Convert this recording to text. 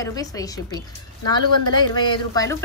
Rupees free shipping, 425 రూపాయలు.